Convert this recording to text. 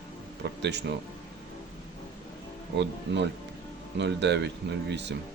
Практично 0,09, 0,8.